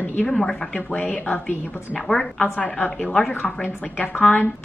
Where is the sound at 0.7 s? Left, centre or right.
Left.